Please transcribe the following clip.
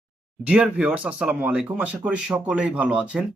Dear viewers, আসসালামু আলাইকুম। আশা করি সকলেই ভালো আছেন।